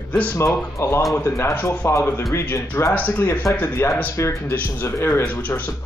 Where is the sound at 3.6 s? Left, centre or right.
Left.